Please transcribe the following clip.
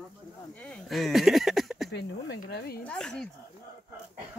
Beni umenga urabizi.